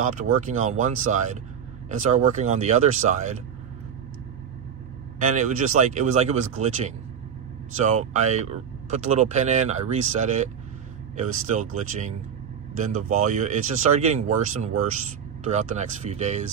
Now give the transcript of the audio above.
Stopped working on one side and started working on the other side. And it was just like, it was glitching. So I put the little pin in, I reset it. It was still glitching. Then the volume, it just started getting worse and worse throughout the next few days.